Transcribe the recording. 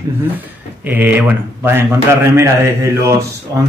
Bueno, van a encontrar remeras desde los